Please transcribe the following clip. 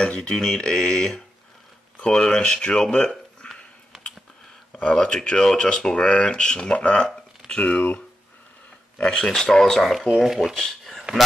And you do need a 1/4 inch drill bit, electric drill, adjustable wrench, and whatnot to actually install this on the pool, which I'm not.